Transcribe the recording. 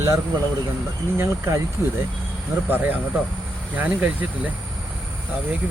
എല്ലാവർക്കും വിളവെടുക്കുന്നുണ്ട്. ഇനി ഞങ്ങൾ കഴിക്കും ഇതേ, എന്നിട്ട് പറയാം കേട്ടോ. ഞാനും കഴിച്ചിട്ടില്ലേ. അവയ്ക്ക്.